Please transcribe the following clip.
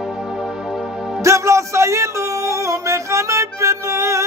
Devla, sa i lume xanaj phenel,